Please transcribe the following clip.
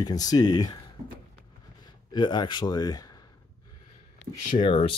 You can see it actually shares.